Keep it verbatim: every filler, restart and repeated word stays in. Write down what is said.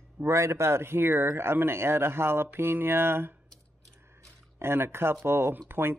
Right about here, I'm gonna add a jalapeno and a couple point.